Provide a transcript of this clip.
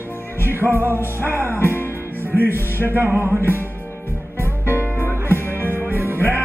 Cicho, zbliż się doń.